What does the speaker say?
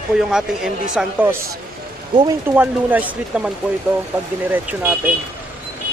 Po yung ating MD Santos. Going to Juan Luna Street naman po ito pag diniretso natin.